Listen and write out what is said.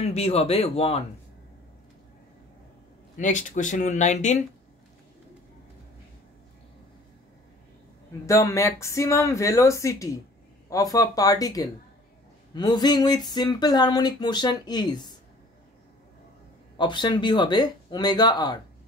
B হবে 1। Next question 19, the maximum velocity of a particle moving with simple harmonic motion is, option B হবে omega আর।